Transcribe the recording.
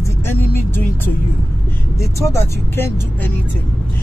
The enemy doing to you? They thought that you can't do anything.